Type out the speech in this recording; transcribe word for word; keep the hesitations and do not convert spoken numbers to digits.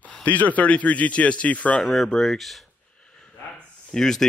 These are thirty-three G T S T front and rear brakes. Use the